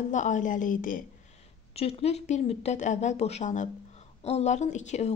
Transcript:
Ailəli idi. Cütlük bir müddət əvvəl boşanıb. Onların iki.